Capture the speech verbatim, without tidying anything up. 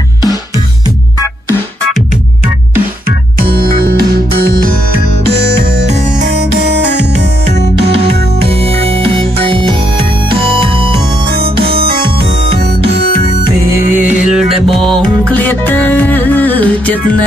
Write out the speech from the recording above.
ពេលដែលបងឃ្លាតទៅចិត្ត។